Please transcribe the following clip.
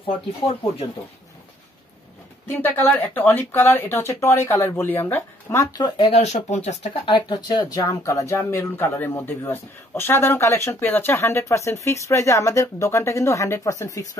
44 পর্যন্ত। তিনটা কালার, একটা অলিভ কালার, এটা হচ্ছে টরে কালার বলি আমরা, মাত্র 1150 টাকা। আরেকটা হচ্ছে জাম কালার, জাম মেরুন কালারের মধ্যে ভিউয়ার্স অসাধারণ কালেকশন পেয়ে যাচ্ছে 100% ফিক্সড প্রাইসে। আমাদের দোকানটা কিন্তু 100% ফিক্সড।